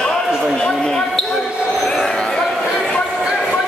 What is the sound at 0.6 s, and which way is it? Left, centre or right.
Basketball bounce, centre.